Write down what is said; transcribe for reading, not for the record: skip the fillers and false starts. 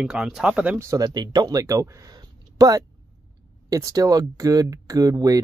On top of them so that they don't let go, but it's still a good way.